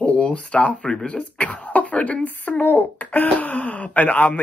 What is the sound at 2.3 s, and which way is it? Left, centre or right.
Speech, left.